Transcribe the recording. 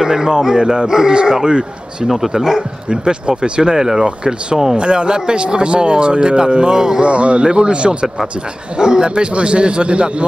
Mais elle a un peu disparu, sinon totalement, une pêche professionnelle. Alors quelles sont... Alors la pêche professionnelle sur le département... Voir l'évolution de cette pratique. La pêche professionnelle sur le département.